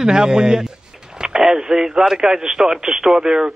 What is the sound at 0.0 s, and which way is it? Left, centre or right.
Speech, centre.